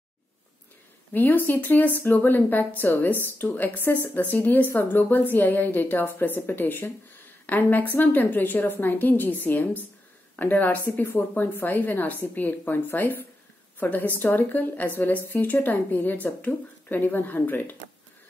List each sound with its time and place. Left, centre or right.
1.1 s a woman's voice: left